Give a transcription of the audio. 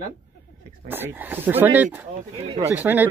6.8. 6.8. 6.8.